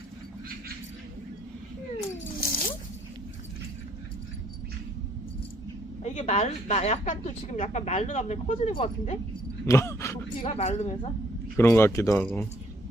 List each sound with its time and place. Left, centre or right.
2.4 s zipper: left
6.0 s a woman's voice: left
9.6 s speech: centre
10.4 s a woman's voice: left
11.5 s speech: centre